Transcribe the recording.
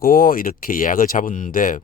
이렇게 예약을 잡았는데.